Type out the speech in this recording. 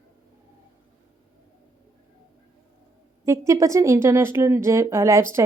দেখতে পাচ্ছেন ইন্টারন্যাশনাল যে লাইফস্টাইল।